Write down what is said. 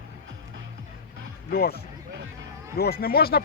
Льош. Льош, не можна.